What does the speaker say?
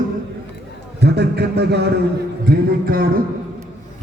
Vadakkanakad Velikkad.